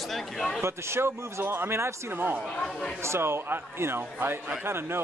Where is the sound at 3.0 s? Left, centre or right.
Right.